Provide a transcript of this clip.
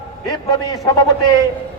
বিপ্লবী সভাপতি।